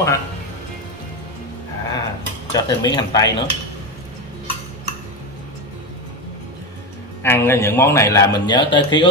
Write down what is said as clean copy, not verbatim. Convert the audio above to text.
Hả? Cho thêm miếng hành tây nữa. Ăn những món này là mình nhớ tới ký ức.